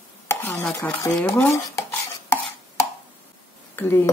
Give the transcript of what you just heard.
Ανακατεύω. Κλείνω.